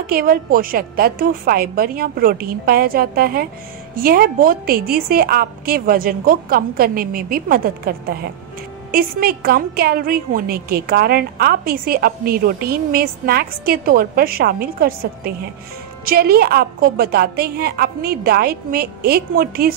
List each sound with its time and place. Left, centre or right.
0.0 s a woman's voice: right